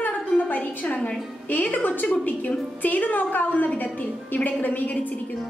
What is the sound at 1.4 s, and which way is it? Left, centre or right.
A woman's voice, left.